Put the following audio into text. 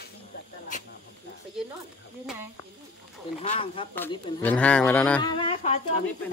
ไปยืนโน่น อยู่ไหน เป็นห้างครับ ตอนนี้เป็น เป็นห้างไปแล้วนะ มา มา ขอตัว ตอนนี้เป็น